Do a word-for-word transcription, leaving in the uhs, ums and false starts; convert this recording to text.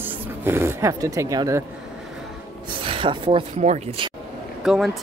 Have to take out a, a fourth mortgage. Going to.